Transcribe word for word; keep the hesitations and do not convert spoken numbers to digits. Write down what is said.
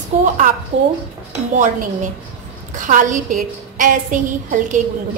इसको आपको मॉर्निंग में खाली पेट ऐसे ही हल्के गुनगुने।